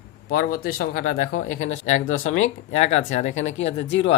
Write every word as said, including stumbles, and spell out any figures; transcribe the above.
পরবর্তী সংখ্যাটা দেখো, এখানে এক দশমিক এক আছে আর এখানে কি আছে? জিরো।